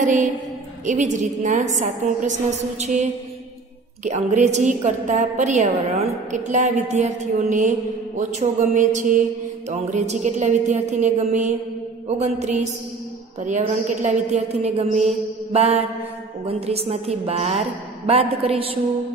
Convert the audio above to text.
એવી જ રીતના સાતમો પ્રશ્ન શું છે કે અંગ્રેજી કરતાં પર્યાવરણ કેટલા વિદ્યાર્થીઓને ઓછો ગમે છે? તો અંગ્રેજી કેટલા વિદ્યાર્થીને ગમે? 29. પર્યાવરણ કેટલા વિદ્યાર્થીને ગમે? 12. 29માંથી 12 બાદ કરીશું.